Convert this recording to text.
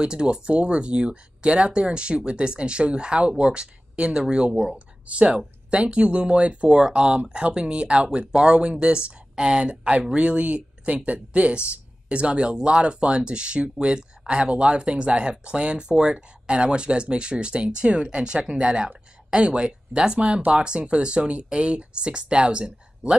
To do a full review, get out there and shoot with this and show you how it works in the real world. So thank you, Lumoid, for helping me out with borrowing this, and I really think that this is going to be a lot of fun to shoot with. I have a lot of things that I have planned for it, and I want you guys to make sure you're staying tuned and checking that out. Anyway, that's my unboxing for the Sony A6000. Let